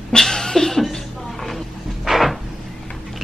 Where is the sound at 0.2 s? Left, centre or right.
Centre.